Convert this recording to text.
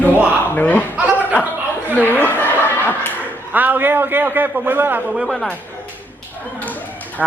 หนูเหรอ หนู เอาแล้วมันจับกระเป๋า หนู โอเคโอเคโอเคปรบมือเพื่อนหน่อยปรบมือเพื่อนหน่อย